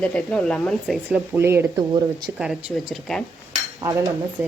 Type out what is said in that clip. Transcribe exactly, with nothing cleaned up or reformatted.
இந்த டயத்தில் ஒரு லெமன் சைஸில் புளி எடுத்து ஊற வச்சு கரைச்சி வச்சுருக்கேன். அதை நம்ம.